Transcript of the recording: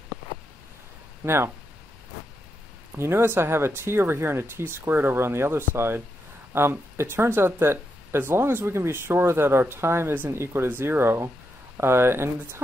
Now, you notice I have a t over here and a t squared over on the other side. It turns out that as long as we can be sure that our time isn't equal to 0, and the